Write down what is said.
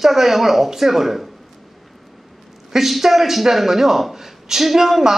십자가형을 없애버려요. 그 십자가를 진다는 건요, 주변.